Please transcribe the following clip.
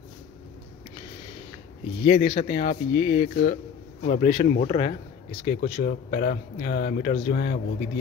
ये देख सकते हैं आप, ये एक वाइब्रेशन मोटर है। इसके कुछ पैरामीटर्स जो हैं वो भी दिए।